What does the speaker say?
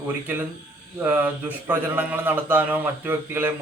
ഒരിക്കലും ദുഷ്പ്രചരണങ്ങൾ നടത്താനോ മറ്റു വ്യക്തികളെ.